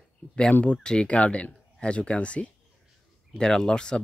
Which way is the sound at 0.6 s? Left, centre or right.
Left.